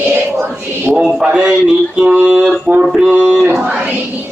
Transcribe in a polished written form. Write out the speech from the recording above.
ஓம் பகை நீக்கியே போற்றி.